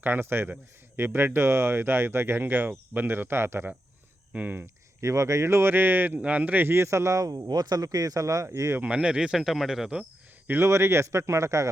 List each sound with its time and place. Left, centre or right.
0.0 s speech: right
4.4 s speech: right
4.6 s speech: right
6.1 s speech: right
6.7 s speech: right
8.2 s speech: right
9.0 s speech: centre
10.6 s speech: right